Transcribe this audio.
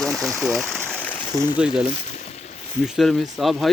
Yan komşu var. Kuyumuza gidelim. Müşterimiz. Abi.